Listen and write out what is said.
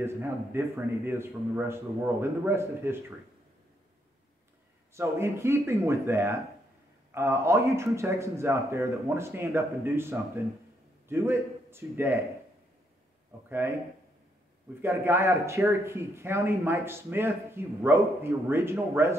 And how different it is from the rest of the world and the rest of history. So in keeping with that, all you true Texans out there that want to stand up and do something, do it today, okay? We've got a guy out of Cherokee County, Mike Smith. He wrote the original